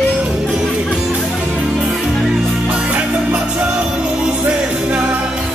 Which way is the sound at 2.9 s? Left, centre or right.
Right.